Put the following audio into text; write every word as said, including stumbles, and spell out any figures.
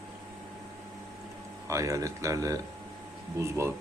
Hayaletlerle buz balık.